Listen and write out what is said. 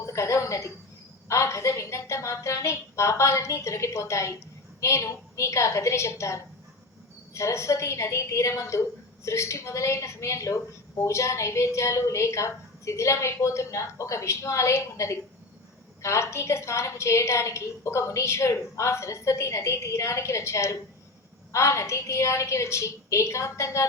ఒక కథ ఉన్నది. ఆ కథ విన్నంత మాత్రానే పాపాలన్నీ తొలగిపోతాయి. నేను నీకు ఆ కథని చెప్తాను. సరస్వతీ నదీ తీరమందు సృష్టి మొదలైన సమయంలో పూజా నైవేద్యాలు లేక శిథిలమైపోతున్న ఒక విష్ణు ఆలయం ఉన్నది. కార్తీక స్నానము చేయటానికి ఒక మునీశ్వరుడు ఆ సరస్వతీ నదీ తీరానికి వచ్చారు. ఆ నదీ తీరానికి వచ్చి ఏకాంతంగా.